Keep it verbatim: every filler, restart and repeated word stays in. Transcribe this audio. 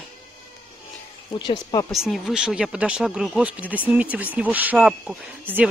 Вот сейчас папа с ней вышел, я подошла, говорю, господи, да снимите вы с него шапку. С девочкой.